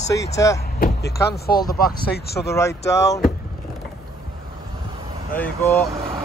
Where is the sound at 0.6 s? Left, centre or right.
Left.